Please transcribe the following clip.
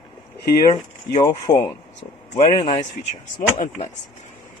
Here your phone. So very nice feature, small and nice.